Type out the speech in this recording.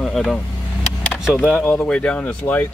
I don't. So that all the way down is light.